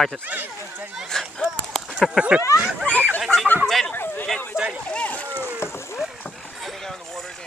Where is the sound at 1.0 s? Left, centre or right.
Centre.